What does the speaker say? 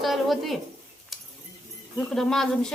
चालू होती इकडं माझं.